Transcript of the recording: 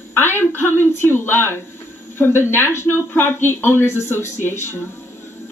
I am coming to you live from the National Property Owners Association.